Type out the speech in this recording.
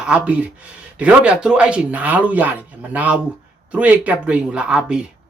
အားပေးတယ်တကယ်တော့ဗျာသူတို့အဲ့ချိန်နားလို့ရတယ်ဗျာမနာဘူး။သူတို့ရဲ့ captain ကိုလာအားပေးတယ်။